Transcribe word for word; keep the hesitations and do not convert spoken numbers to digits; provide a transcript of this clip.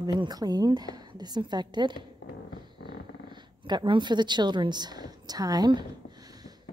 Been cleaned, disinfected. Got room for the children's time.